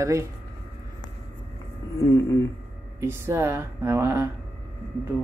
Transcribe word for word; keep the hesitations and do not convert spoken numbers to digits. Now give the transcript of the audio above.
Ari. Mm. Isa, nawa,